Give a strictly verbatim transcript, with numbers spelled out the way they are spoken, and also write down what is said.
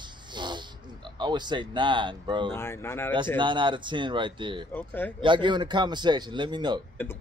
I would say nine, bro. Nine, nine out of ten. That's nine out of ten right there. Okay. okay. Y'all give in the comment section. Let me know.